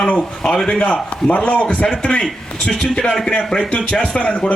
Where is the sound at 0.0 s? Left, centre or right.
Centre.